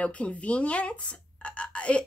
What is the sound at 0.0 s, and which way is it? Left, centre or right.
A woman's voice, left.